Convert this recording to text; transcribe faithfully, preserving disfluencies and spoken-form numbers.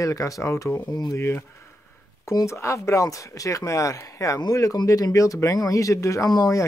Lelijk als de auto onder je kont afbrandt, zeg maar. Ja, moeilijk om dit in beeld te brengen, maar hier zit dus allemaal, ja,